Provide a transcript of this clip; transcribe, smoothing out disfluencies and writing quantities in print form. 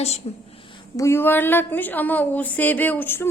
Aşkım. Bu yuvarlakmış ama USB uçlu.